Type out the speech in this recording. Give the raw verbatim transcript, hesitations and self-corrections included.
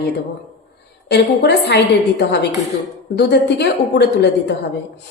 দেবো। এরকম করে সাইডে দিতে হবে, কিন্তু দুধের থেকে উপরে তুলে দিতে হবে।